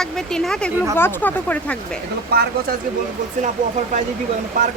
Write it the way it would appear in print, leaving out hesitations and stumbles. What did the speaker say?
থাকবে 3 হাত। এগুলো গজ কত করে থাকবে? এগুলো পার গজ আজকে বলছেন আপু অফার প্রাইসে দিব, পার।